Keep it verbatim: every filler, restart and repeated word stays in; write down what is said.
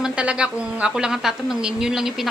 Naman talaga kung ako lang ang tatanungin, yun lang yung pinaka